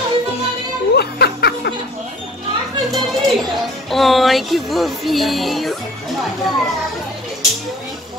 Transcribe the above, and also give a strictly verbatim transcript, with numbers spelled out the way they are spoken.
Ai, que fofinho.